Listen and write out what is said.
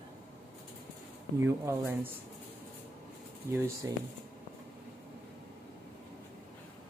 New Orleans, USA.